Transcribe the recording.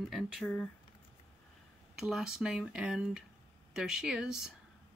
Enter the last name, and there she is.